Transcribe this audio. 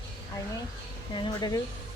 അതിന് ഞാനിവിടെ ഒരു